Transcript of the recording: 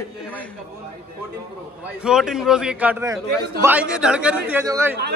14 pro से काट रहे हैं भाई की धड़कन तेज हो गई।